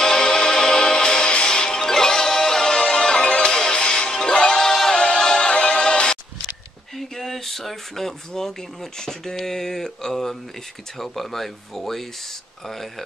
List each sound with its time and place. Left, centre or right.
0.0 s music: centre
7.0 s a sound: centre
9.0 s speech: centre